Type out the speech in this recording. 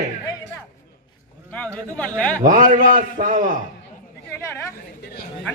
வாழ்வா சாவா.